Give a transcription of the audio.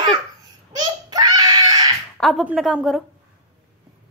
आप अपना काम करो।